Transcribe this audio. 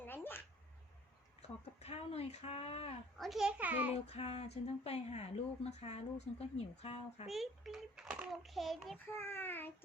นะเนี่ย ขอกับข้าวหน่อยค่ะ โอเคค่ะ เร็วๆค่ะ ฉันต้องไปหาลูกนะคะ ลูกฉันก็หิวข้าวค่ะ ปี๊บปี๊บโอเคดีค่ะ